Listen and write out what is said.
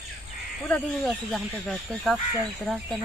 पूरा दिन ही वैसे यहाँ पे बैठते हैं, काफ़ी ज़्यादा दरख्त है ना।